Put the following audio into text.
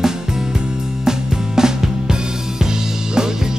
The road you